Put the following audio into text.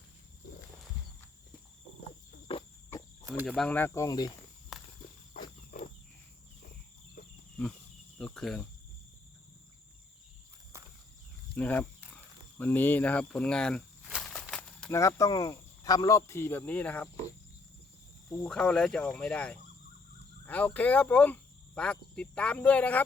มันจะบังหน้ากล้องดิ ตัวเครื่อง นะครับ วันนี้นะครับผลงาน นะครับต้องทำรอบทีแบบนี้นะครับ ปูเข้าแล้วจะออกไม่ได้ โอเคครับผมฝากติดตามด้วยนะครับ